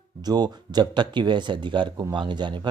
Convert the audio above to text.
जो जब तक कि वह इस अधिकार को मांगे जाने पर।